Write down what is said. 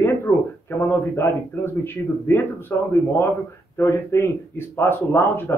Dentro, que é uma novidade, transmitido dentro do salão do imóvel. Então a gente tem espaço lounge da